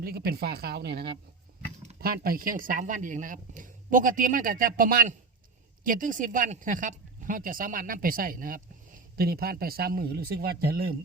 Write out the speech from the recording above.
นี่ก็เป็นฝาขาวเนี่ยนะครับ ผ่านไปเพียง3 วันเองนะครับ ปกติมันก็จะประมาณ7 ถึง 10 วันนะครับเราจะสามารถนำไปใช้นะครับ ตัวนี้ผ่านไป3 มื้อรู้สึกว่าจะเริ่ม